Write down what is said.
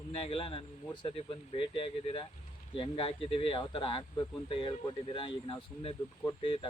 ಸುಮ್ಮನೆ ಆಗಿಲ್ಲ. ನನಗೆ 3 ಸತಿ ಬಂದು ಭೇಟಿಯಾಗಿದ್ದೀರಾ, ಹೆಂಗೆ ಹಾಕಿದ್ದೀವಿ, ಯಾವ ಥರ ಹಾಕಬೇಕು ಅಂತ ಹೇಳ್ಕೊಟ್ಟಿದ್ದೀರಾ. ಈಗ ನಾವು ಸುಮ್ಮನೆ ದುಡ್ಡು ಕೊಟ್ಟು.